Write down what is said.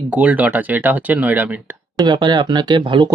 Gold dot আছে, এটা হচ্ছে নয়ডা মিন্ট। ব্যাপারে আপনাকে ভালো।